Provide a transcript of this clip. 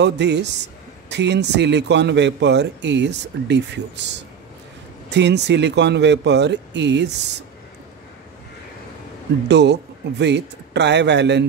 This thin silicon vapor is diffuse. Thin silicon vapor is doped with trivalent.